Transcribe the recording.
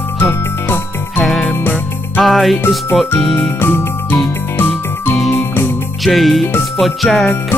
H, H, hammer. I is for igloo, E, E, igloo. J is for jackal.